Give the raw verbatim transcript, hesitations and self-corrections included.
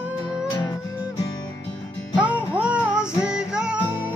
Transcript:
อโหสิกรรม